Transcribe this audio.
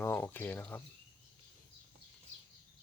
ก็โอเคนะครับ